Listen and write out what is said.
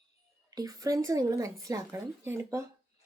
Difference നിങ്ങൾ മനസ്സിലാക്കണം. ഞാനിപ്പോൾ